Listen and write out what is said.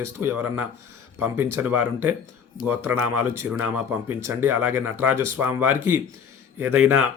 ఎవరన్నా పంపించని వారుంటే గోత్రనామాలు, చిరునామా పంపించండి. అలాగే నటరాజస్వామి వారికి ఏదైనా